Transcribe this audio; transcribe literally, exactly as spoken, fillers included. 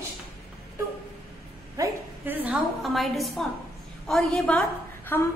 Two, right? This is how amide is formed. और ये बात हम।